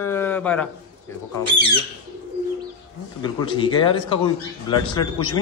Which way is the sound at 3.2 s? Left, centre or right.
Centre.